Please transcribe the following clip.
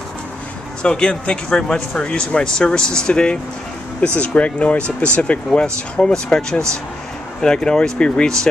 So again, thank you very much for using my services today. This is Greg Noyes at Pacific West Home Inspections, and I can always be reached